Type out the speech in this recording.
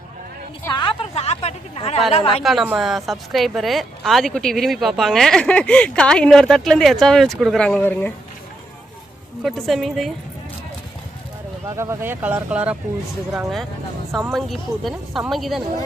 சாப்பிட்ற சாப்பாட்டுக்கு நான் பாருங்க அக்கா நம்ம சப்ஸ்கிரைபரு ஆதிக்குட்டி விரும்பி பார்ப்பாங்க. காய் இன்னொரு தட்டுலேருந்து எச்சாவே வச்சு கொடுக்குறாங்க பாருங்க. கொட்டு சாமி இதையும் பாருங்க, வகை வகையாக கலர் கலராக பூ வச்சுருக்குறாங்க. சம்மங்கி பூ தானே? சம்மங்கி தானே?